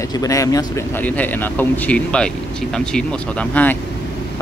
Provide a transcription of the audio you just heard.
Cho bên em nhé, số điện thoại liên hệ là 097 989 1682.